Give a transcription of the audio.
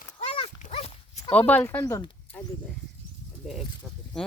Obal, saan doon? Ay, di ba? Hindi, extra.